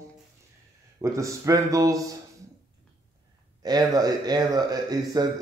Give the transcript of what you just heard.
With the spindles, and he said.